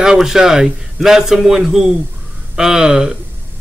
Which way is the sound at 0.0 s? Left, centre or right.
Centre.